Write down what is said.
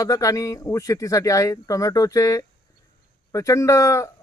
उत्पादक आणि ऊस शेतीसाठी आहे. टोमॅटोचे प्रचंड.